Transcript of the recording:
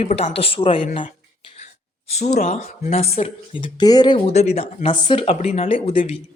அப்படிப்பட்ட அந்த சூரா என்ன? சூரா நஸ்ர். இது பேரே உதவி தான். நஸ்ர் அப்படின்னாலே உதவி.